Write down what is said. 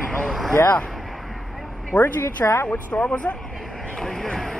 Yeah. Where did you get your hat? What store was it? Right here.